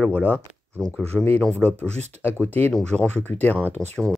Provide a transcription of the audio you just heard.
Voilà. Donc je mets l'enveloppe juste à côté, donc je range le cutter, hein, attention.